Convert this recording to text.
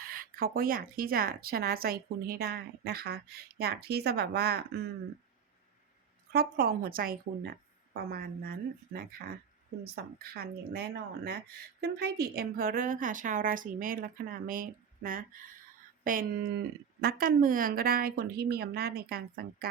เขาก็อยากที่จะชนะใจคุณให้ได้นะคะ อยากที่จะแบบว่า ครอบครองหัวใจคุณน่ะประมาณนั้นนะคะ คุณสำคัญอย่างแน่นอนนะ ขึ้นไพ่ The Emperor ค่ะ ชาวราศีเมษลัคนาเมษนะ เป็น นักการเมืองก็ได้ คนที่มีอำนาจในการสั่งการ